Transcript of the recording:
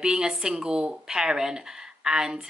Being a single parent and